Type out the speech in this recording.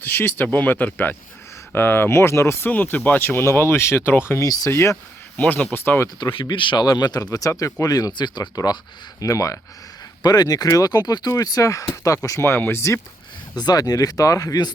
6 або метр 5. Можна розсунути, бачимо, на валу ще трохи місця є. Можна поставити трохи більше, але метр 20 колії на цих тракторах немає. Передні крила комплектуються, також маємо зіп, задній ліхтар, він.